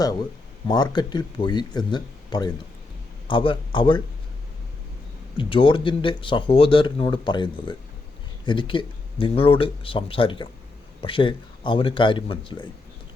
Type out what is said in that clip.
ഭർത്താവ് മാർക്കറ്റിൽ പോയി എന്ന് പറയുന്നു. അവൾ ജോർജിന്റെ സഹോദരനോട് പറയുന്നത്, എനിക്ക് നിങ്ങളോട് സംസാരിക്കണം. പക്ഷേ അവന് കാര്യം മനസ്സിലായി.